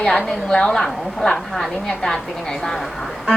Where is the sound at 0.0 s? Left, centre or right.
Centre.